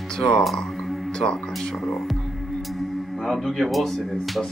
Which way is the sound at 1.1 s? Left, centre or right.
Centre.